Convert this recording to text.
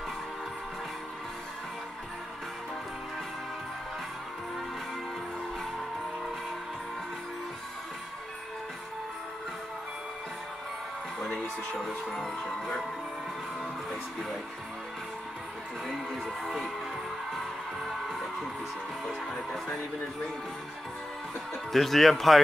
When they used to show this when I was younger, I used to be like, but the reindeers are fake. That can't be Santa Claus. That's not even his reindeers. There's the Empire.